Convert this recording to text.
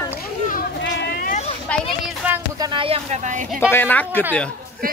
Pak, ini pisang bukan ayam katanya. Kok kayak nugget ya?